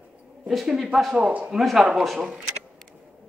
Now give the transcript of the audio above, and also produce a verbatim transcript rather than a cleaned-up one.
¿Es que mi paso no es garboso?